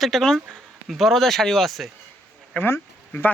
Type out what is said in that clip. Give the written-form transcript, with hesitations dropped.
প্রত্যেকটা কলম বড়দের শাড়িও আছে এমন।